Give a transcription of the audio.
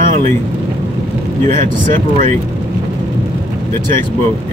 Finally, you have to separate the textbook.